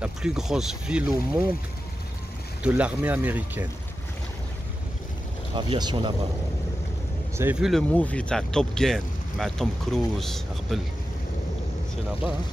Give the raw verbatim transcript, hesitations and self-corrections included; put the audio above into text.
La plus grosse ville au monde de l'armée américaine. Aviation navale. Vous avez vu le movie تاع Top Gun مع Tom Cruise قبل? C'est là-bas, hein.